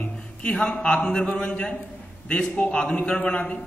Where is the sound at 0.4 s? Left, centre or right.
Centre.